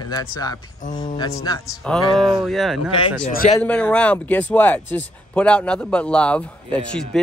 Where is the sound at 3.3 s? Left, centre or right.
Left.